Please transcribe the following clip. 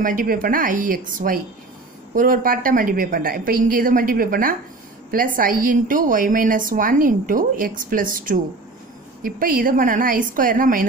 Multiply பண்ணால் ஐஎக்ஸ்ஒய். ஒரு ஒரு பார்ட்டாக மல்டிப்ளை பண்ணுறேன். இப்போ இங்கே இதை மல்டிப்ளை பண்ணால் plus I into y minus 1 into x plus 2. இப்போ இதை பண்ணனா ஐ ஸ்கொயர்னா மைனஸ்.